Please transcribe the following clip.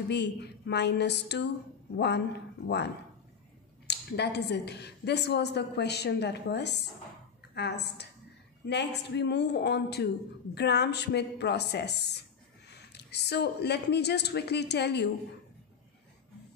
Be -2, 1, 1. That is it. This was the question that was asked. Next, we move on to Gram-Schmidt process. So let me just quickly tell you.